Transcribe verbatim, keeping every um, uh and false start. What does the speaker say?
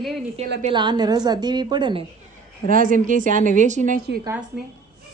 લેવી પેલા પેલા આને રજા દેવી પડે ને. રાજ એમ કહે છે આને વેચી નાખ્યું કાચને.